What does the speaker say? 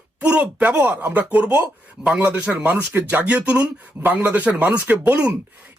পুরো ব্যবহার আমরা করব। বাংলাদেশের মানুষকে জাগিয়ে তুলুন, বাংলাদেশের মানুষকে বলুন।